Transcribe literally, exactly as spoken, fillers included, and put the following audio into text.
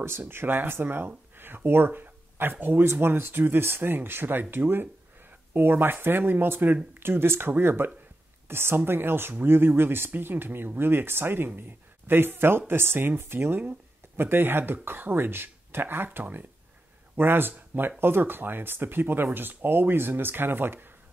Person. Should I ask them out? Or I've always wanted to do this thing. Should I do it? Or my family wants me to do this career, but there's something else really, really speaking to me, really exciting me. They felt the same feeling, but they had the courage to act on it. Whereas my other clients, the people that were just always in this kind of like